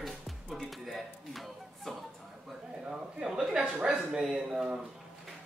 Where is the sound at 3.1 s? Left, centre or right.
Centre.